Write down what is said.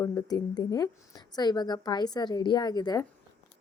ತಿಂತೀನಿ. ಸೊ ಇವಾಗ ಪಾಯಸ ರೆಡಿಯಾಗಿದೆ.